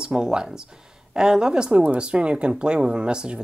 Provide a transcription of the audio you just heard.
Small lines. And obviously with a string you can play with a message that